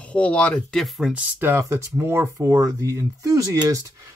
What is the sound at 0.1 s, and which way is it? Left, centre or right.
Speech, left.